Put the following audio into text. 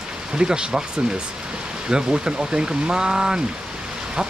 Völliger Schwachsinn ist. Ja, wo ich dann auch denke, Mann, habt